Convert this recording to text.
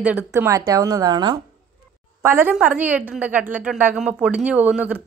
ഇതെടുത്ത് മാറ്റാവുന്നതാണ്. പലരും പറഞ്ഞു കേട്ടിട്ടുണ്ട് കട്ട്ലറ്റ് ഉണ്ടാക്കുമ്പോൾ പൊടിഞ്ഞു പോകുന്നു.